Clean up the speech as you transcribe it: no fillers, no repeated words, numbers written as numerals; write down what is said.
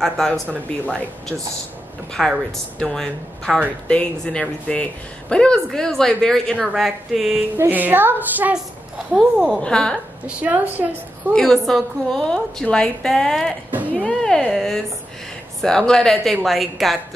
I thought it was going to be like just the pirates doing pirate things and everything, but it was good. It was like very interacting. The show's just cool. Huh? The show's just cool. It was so cool. Did you like that? Yes. So I'm glad that they like got